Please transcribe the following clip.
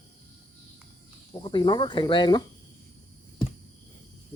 ปกติน้องก็แข็งแรงเนาะ